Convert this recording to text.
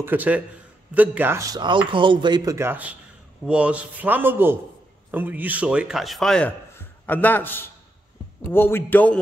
Look at it, the gas, alcohol vapor gas, was flammable, and you saw it catch fire. And that's what we don't